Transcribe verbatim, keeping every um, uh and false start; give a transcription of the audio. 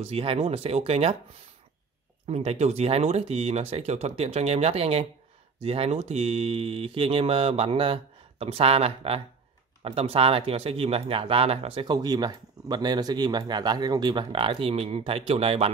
Dí hai nút là sẽ ok nhất. Mình thấy kiểu dí hai nút ấy thì nó sẽ kiểu thuận tiện cho anh em nhất đấy anh em. Dí hai nút thì khi anh em bắn tầm xa này, đây, bắn tầm xa này thì nó sẽ ghim này, nhả ra này nó sẽ không ghim này, bật lên nó sẽ ghim này, nhả ra sẽ không ghim này. Đấy thì mình thấy kiểu này bắn.